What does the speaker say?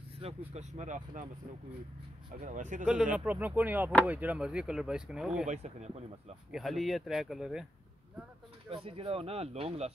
اس طرح کوئی کسٹمر آخنا، مثلاً کوئی اگر ویسے تو کلر نا پرابلم کوئی نہیں، آپ وہ جڑا مرضی کلر بائی سکنے ہو۔ وہ بائی سکنے، کوئی نہیں مسئلہ۔ کہ خالی یہ ترے کلر ہے۔ ویسے جڑا ہو نا لانگ لاسٹنگ۔